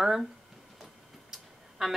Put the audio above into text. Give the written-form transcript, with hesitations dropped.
I'm